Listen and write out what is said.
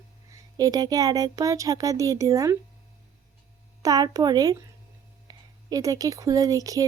এটাকে আর একবার ঢাকা দিয়ে দিলাম। তারপরে এটাকে খুলে দেখিয়ে।